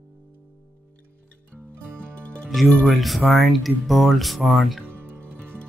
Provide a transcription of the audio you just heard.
You will find the bold font.